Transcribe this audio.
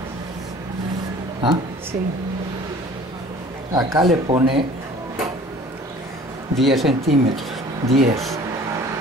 ¿Ah? Sí. Acá le pone 10 centímetros, 10.